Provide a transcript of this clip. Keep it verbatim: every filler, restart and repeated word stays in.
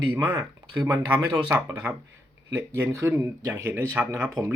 ดีมาก คือมันทำให้โทรศัพท์นะครับ เย็นขึ้นอย่างเห็นได้ชัดนะครับผม